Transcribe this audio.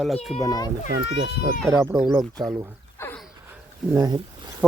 અલગથી બનાવવાનો. શાંતિ રહેશે. અત્યારે આપણો વ્લોગ ચાલુ છે નહીં.